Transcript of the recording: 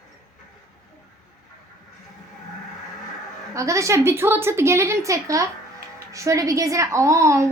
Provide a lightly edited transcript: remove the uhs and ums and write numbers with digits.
Arkadaşlar bir tur atıp gelelim tekrar. Şöyle bir gezelim. Aa.